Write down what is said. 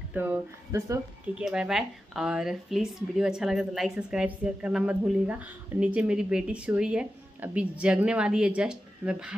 तो दोस्तों ठीक है, बाय बाय। और प्लीज़ वीडियो अच्छा लगा तो like, subscribe, share करना मत भूलिएगा। और नीचे मेरी बेटी सोई है, अभी जगने वाली है जस्ट। मैं।